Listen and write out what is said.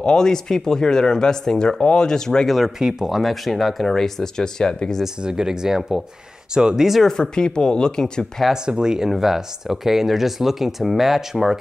All these people here that are investing, they're all just regular people. I'm actually not going to erase this just yet because this is a good example. So these are for people looking to passively invest, okay? And they're just looking to match market.